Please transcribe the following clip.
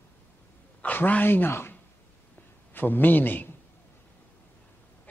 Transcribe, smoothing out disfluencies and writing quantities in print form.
Crying out for meaning.